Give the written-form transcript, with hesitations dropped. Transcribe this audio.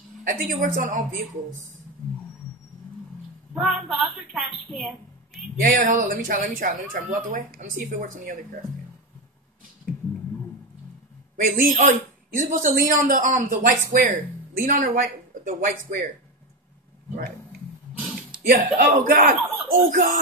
I think it works on all vehicles. We're on the other trash can. Yeah, hold on. Let me try. Move out the way. Let me see if it works on the other trash can. Wait, lean. Oh, you're supposed to lean on the white square. Lean on the white square. Right. Yeah. Oh god. Oh god.